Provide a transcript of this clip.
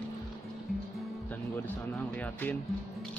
Dan gue di sana ngeliatin.